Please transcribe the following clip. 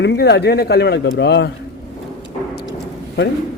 ನಿಮಗೆ ಅಜಯನೇ ಖಾಲಿ ಮಾಡಕ್ತ ಬ್ರೋ? ನೋಡಿ.